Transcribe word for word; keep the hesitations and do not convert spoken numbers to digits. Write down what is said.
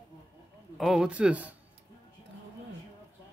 Oh, what's this?